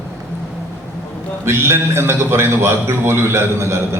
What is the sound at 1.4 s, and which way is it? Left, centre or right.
A man's voice, right.